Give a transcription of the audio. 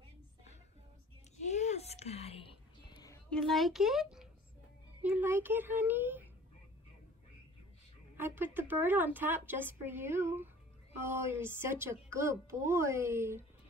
Yeah, Scotty. You like it? You like it, honey? I put the bird on top just for you. Oh, you're such a good boy.